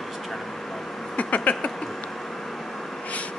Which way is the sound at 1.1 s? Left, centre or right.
Left.